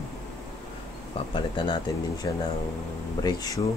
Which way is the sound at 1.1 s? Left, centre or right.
Centre.